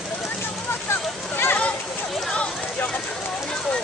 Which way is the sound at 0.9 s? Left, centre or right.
Left.